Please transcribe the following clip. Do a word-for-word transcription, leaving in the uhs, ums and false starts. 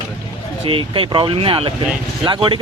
जे काही प्रॉब्लेम नाही आला का? लागवडी.